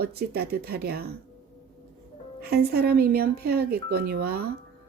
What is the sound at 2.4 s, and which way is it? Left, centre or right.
Speech, right.